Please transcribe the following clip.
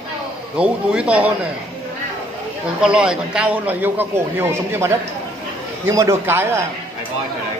Gấu túi to hơn này. Còn con loài còn cao hơn loài hươu cao cổ nhiều, sống trên mặt đất. Nhưng mà được cái là Loài voi thời đấy.